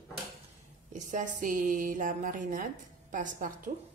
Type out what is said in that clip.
Et ça, c'est la marinade passe-partout.